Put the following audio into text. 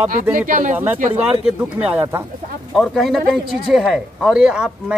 भी देनी पड़ेगा। मैं परिवार के दुख में आया था और कहीं ना कहीं चीजें है और ये आप मैं।